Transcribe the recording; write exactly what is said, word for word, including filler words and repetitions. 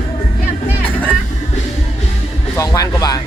สองพันกว่าบาท.